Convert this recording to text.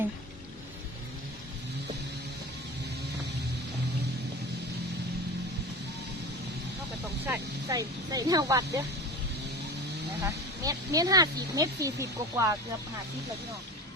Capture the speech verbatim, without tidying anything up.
เขาก็ต้องใส่ใส่ใส่แนววัดเด้อ นะคะเมตรเมตรห้าสิบเมตรสี่สิบกว่าๆเกือบห้าสิบแล้วพี่น้อง